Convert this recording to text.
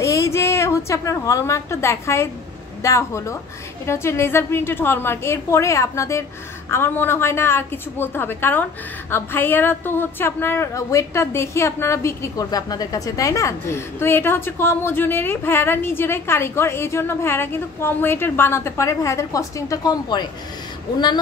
এই যে হচ্ছে আপনার হলমার্কটা দেখায় দেওয়া হলো, এটা হচ্ছে laser printed hallmark. এরপরে আপনাদের আমার মনে হয় না আর কিছু বলতে হবে, কারণ ভাইয়ারা তো হচ্ছে আপনার ওয়েটটা দেখে আপনারা বিক্রি করবে আপনাদের কাছে, তাই না? তো এটা হচ্ছে কম ওজনেরই, ভাইয়ারা নিজেরাই কারিগর, এই জন্য ভাইয়ারা কিন্তু কম ওয়েটের বানাতে পারে, ভাইয়াদের কস্টিংটা কম পড়ে। অন্যান্য।